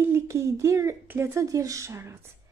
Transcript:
اللي كيدير ثلاثة ديال الشعرات.